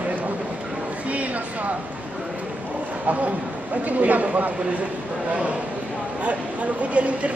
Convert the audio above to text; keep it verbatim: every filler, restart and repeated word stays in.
Sì, lo so. Appunto, ma che non ho fatto quell'esercizio? Ma, ma lo vedi all'intervista.